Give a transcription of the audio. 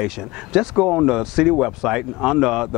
Just go on the city website and under the